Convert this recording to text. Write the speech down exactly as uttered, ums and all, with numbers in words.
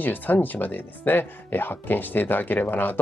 じゅうさんにちまでですね、えー、発見していただければなと。